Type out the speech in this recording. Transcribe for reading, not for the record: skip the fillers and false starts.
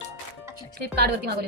फ्लिपकार्टवरती मागवले.